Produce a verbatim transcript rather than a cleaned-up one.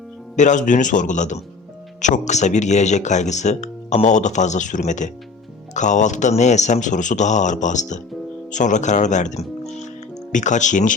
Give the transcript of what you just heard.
Biraz dünü sorguladım. Çok kısa bir gelecek kaygısı ama o da fazla sürmedi. Kahvaltıda ne yesem sorusu daha ağır bastı. Sonra karar verdim. Birkaç yeni